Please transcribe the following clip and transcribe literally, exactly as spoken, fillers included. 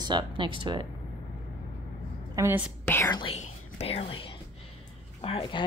Up next to it. I mean, it's barely, barely. All right, guys.